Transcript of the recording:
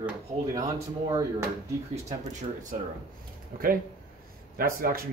You're holding on to more, your decreased temperature, etc. Okay? That's the oxygen.